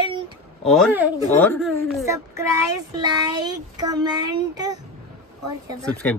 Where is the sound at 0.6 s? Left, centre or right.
Centre.